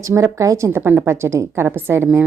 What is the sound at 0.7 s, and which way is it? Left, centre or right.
Speech, right.